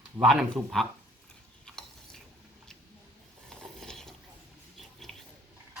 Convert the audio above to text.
หวานน้ำซุปผัก